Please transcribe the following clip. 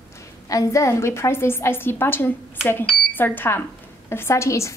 And then we press this ST button third time. The setting is